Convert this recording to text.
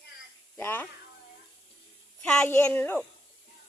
จ้า ชาเย็นลูก